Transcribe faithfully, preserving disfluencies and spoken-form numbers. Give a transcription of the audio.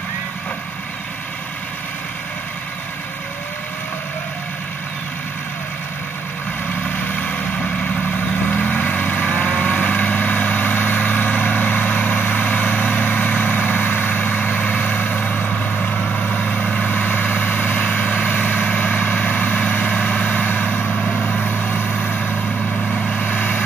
(no speech)